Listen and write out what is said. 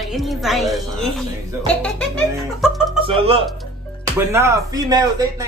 Anything. So look, but nah, females, they think.